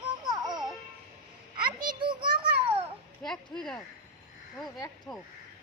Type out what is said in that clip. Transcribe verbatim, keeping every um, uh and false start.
Bag থুই দাও, ও bag থো।